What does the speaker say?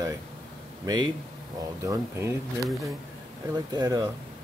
I made, all done, painted and everything. I like that.